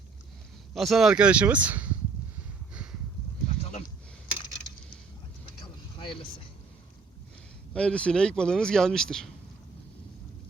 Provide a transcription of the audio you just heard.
Hasan arkadaşımız. Bakalım. Hadi bakalım. Hayırlısı. Hayırlısıyla ilk balığımız gelmiştir.